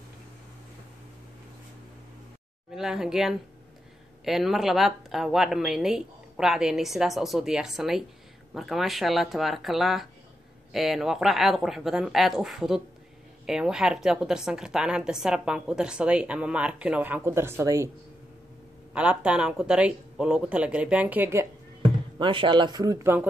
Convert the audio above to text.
Bismillah again. Mar labaad waa dhammaynay quraacdeenii, sidaas usoo diyaarsanay. Marka maasha Allah, tabaarakallah, waa quraac aada u qurux badan, aada u fudud. Waxaa rabtidaa ku darsan karta. Ana hadda syrup baan ku darsaday, ama ma arkino, waxaan ku darsaday alaabtaan aan ku daray oo loogu talagalay pancake-ga. Maasha Allah, fruit baan ku.